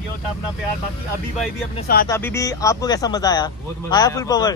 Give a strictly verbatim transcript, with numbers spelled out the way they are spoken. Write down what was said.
ये होता अपना प्यार। बाकी अभी भाई भी अपने साथ, अभी भी आपको कैसा मजा आया? आया बहुत मजा आया, फुल पावर।